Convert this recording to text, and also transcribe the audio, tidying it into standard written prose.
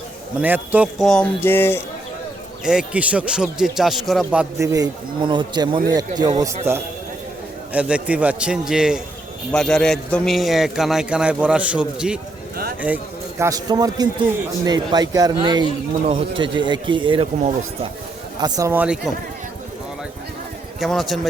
মানে এত কম যে কৃষক সবজি চাষ করা বাদ দেবে মনে হচ্ছে, এমনই একটি অবস্থা। দেখতেই পাচ্ছেন যে বাজারে একদমই কানায় কানায় ভরা সবজি, কাস্টমার কিন্তু নেই, পাইকার নেই, মনে হচ্ছে যে একই এরকম অবস্থা। আসসালামু আলাইকুম, কেমন আছেন ভাই?